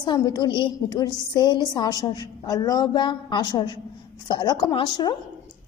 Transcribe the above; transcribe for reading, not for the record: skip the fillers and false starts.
مثلا بتقول إيه؟ بتقول الثالث عشر، الرابع عشر، فرقم 10.